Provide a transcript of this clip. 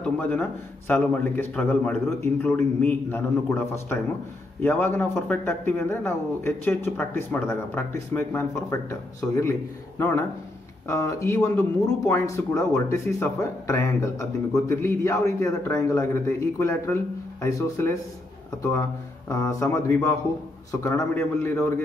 ತುಂಬ ಜನ ಸಾಲ್ವ್ ಮಾಡಲಿಕ್ಕೆ ಸ್ಟ್ರಗಲ್ ಮಾಡಿದರು, ಇನ್ಕ್ಲೂಡಿಂಗ್ ಮೀ, ನನ್ನನ್ನು ಕೂಡ ಫಸ್ಟ್ ಟೈಮು. ಯಾವಾಗ ನಾವು ಪರ್ಫೆಕ್ಟ್ ಆಗ್ತೀವಿ ಅಂದರೆ ನಾವು ಹೆಚ್ಚು ಹೆಚ್ಚು ಪ್ರಾಕ್ಟೀಸ್ ಮಾಡಿದಾಗ. Practice make man perfect. So ಇರಲಿ, ನೋಡೋಣ. ಈ ಒಂದು ಮೂರು ಪಾಯಿಂಟ್ಸ್ ಕೂಡ ವರ್ಟಿಸೀಸ್ of A triangle, ಅದು ನಿಮಗೆ ಗೊತ್ತಿರಲಿ. ಇದು ಯಾವ ರೀತಿಯಾದ ಟ್ರಯಾಂಗಲ್ ಆಗಿರುತ್ತೆ? ಈಕ್ವಿಲ್ಯಾಟ್ರಲ್, ಐಸೋಸೆಲೆಸ್ ಅಥವಾ ಸಮದ್ವಿಬಾಹು. ಸೊ ಕನ್ನಡ ಮೀಡಿಯಮಲ್ಲಿರೋರಿಗೆ.